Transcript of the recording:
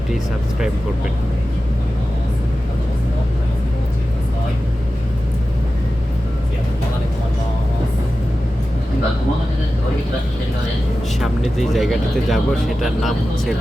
Subscribe করবেন। সামনে যে জায়গাটিতে যাব সেটার নাম হচ্ছে।